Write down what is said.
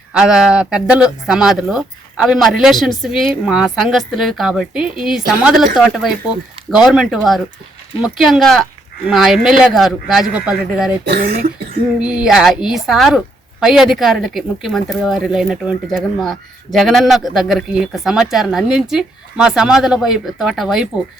పెద్దలు సమాధులు అవి మా రిలేషన్స్వి, మా సంఘస్థులు కాబట్టి ఈ సమాధుల తోట వైపు గవర్నమెంట్ వారు, ముఖ్యంగా మా ఎమ్మెల్యే గారు రాజగోపాల్ రెడ్డి గారు అయితేనేమి, ఈ సారు పై అధికారులకి ముఖ్యమంత్రి వారు అయినటువంటి జగనన్న దగ్గరికి ఈ యొక్క సమాచారాన్ని అందించి మా సమాధుల వైపు తోట వైపు.